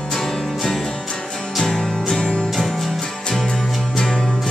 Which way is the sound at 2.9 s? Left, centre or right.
Centre.